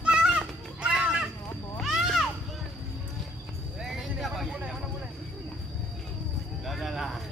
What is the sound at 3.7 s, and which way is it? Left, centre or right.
Vehicle, centre.